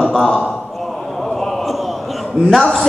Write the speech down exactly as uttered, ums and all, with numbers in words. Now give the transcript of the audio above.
बका। नफ्स।